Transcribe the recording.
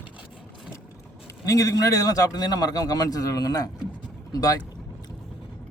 நீங்கள் இதுக்கு முன்னாடி இதெல்லாம் சாப்பிட்டுருந்தீங்கன்னா மறக்காம கமெண்ட்ஸ் சொல்லுங்கண்ணே. பாய்.